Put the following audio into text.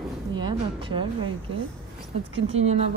Yeah, that chair, very good. Let's continue now.